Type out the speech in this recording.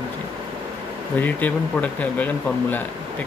Vegetarian product है, vegan formula है।